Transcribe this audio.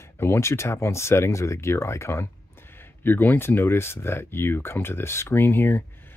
And once you tap on settings or the gear icon, you're going to notice that you come to this screen here.